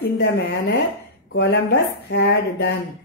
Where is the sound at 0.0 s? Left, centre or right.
Left.